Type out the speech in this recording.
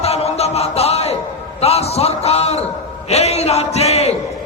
বন্দ্যোপাধ্যায়, তার সরকার এই রাজ্যে।